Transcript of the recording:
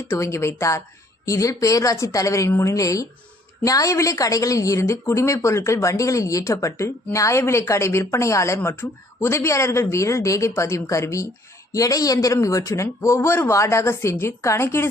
துவங்கி வைத்தார். இதில் பேரூராட்சி தலைவரின் முன்னிலையில் நியாய விலை கடைகளில் இருந்து குடிமைப் பொருட்கள் வண்டிகளில் ஏற்றப்பட்டு நியாய விலை கடை விற்பனையாளர் மற்றும் உதவியாளர்கள் விரல் ரேகை பதியும் கருவி, எடை இயந்திரம் இவற்றுடன் ஒவ்வொரு வார்டாக சென்று கணக்கீடு.